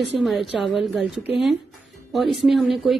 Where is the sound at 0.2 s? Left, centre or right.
Centre.